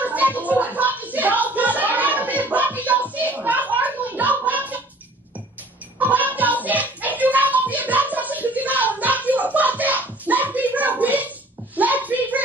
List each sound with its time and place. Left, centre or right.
0.0 s music: right
0.5 s a sound: centre
5.9 s child singing: right
6.6 s music: right